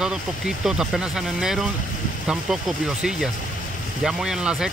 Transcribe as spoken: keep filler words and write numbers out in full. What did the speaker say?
Poquito, apenas en enero, están poco briosillas. Ya muy en la seca.